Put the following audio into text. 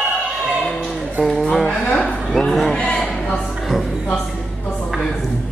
Amen.